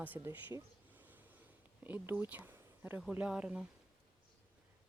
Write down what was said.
Нас і дощі йдуть регулярно.